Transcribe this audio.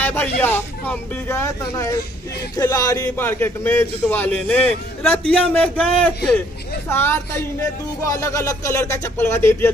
भैया हम भी गए थे ना खिलाड़ी मार्केट में जुतवा लेने, रतिया में गए थे सार तहीने दू गो अलग अलग कलर का चप्पलवा दे दिया।